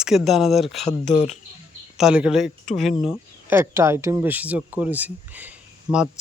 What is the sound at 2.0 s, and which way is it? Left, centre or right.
Speech, centre.